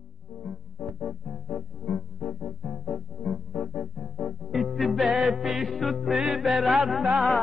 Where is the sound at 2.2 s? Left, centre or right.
Centre.